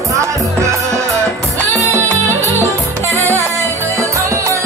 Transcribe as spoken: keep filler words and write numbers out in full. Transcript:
Mm, yeah, do you know my